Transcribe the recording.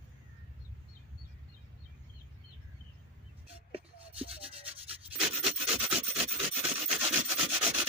(no speech)